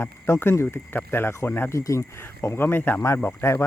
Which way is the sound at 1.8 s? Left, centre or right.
Left.